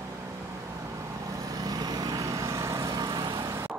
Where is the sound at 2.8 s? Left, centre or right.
Right.